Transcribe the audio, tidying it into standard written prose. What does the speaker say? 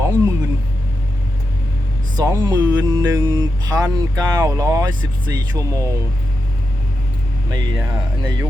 21,914 ชั่วโมง นี่นะฮะในยุค